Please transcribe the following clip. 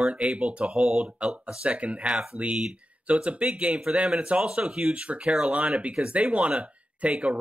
able to hold a second half lead. So it's a big game for them, and it's also huge for Carolina because they want to take a